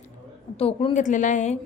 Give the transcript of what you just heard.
तो उकळून घेतलेला आहे.